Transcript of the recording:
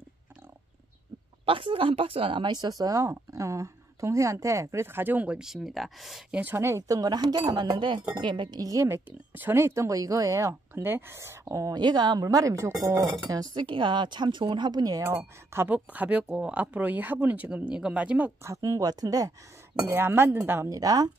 박스가 한 박스가 남아 있었어요. 동생한테 그래서 가져온 것입니다. 예, 전에 있던 거는 한 개 남았는데 이게 전에 있던 거 이거예요. 근데 얘가 물마름이 좋고 쓰기가 참 좋은 화분이에요. 가볍고 앞으로 이 화분은 지금 이거 마지막 갖고 온 것 같은데 이제 안 만든다 합니다.